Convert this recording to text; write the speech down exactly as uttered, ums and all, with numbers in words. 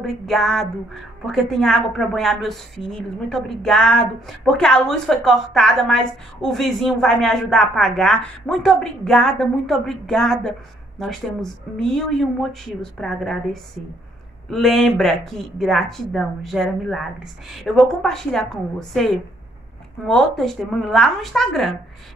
Obrigado, porque tem água para banhar meus filhos. Muito obrigado, porque a luz foi cortada, mas o vizinho vai me ajudar a pagar. Muito obrigada, muito obrigada. Nós temos mil e um motivos para agradecer. Lembra que gratidão gera milagres. Eu vou compartilhar com você um outro testemunho lá no Instagram.